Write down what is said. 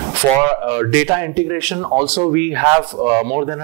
For data integration also, we have more than